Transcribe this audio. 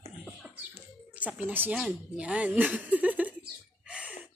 Sa Pinas yan. Yan.